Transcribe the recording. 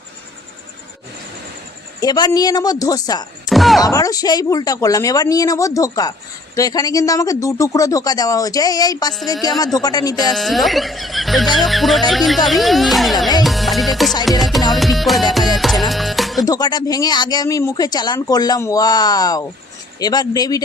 এবার নিয়ে নেবো ধোসা। আবারও সেই ভুলটা করলাম, এবার নিয়ে নেবো ধোকা। তো এখানে কিন্তু আমাকে দু টুকরো ধোকা দেওয়া হয়েছে। এই পাশ থেকে কি আমার ধোকাটা নিতে আসছিল। তো যাই হোক, পুরোটাই কিন্তু আমি নিয়ে নিলাম। এই বাটিটা একটু সাইডে রাখি, নাহলে ঠিক করে দেখা যাচ্ছে না। তো ধোকাটা ভেঙে আগে আমি মুখে চালান করলাম। ওয়াও! এবার গ্রেভিটা।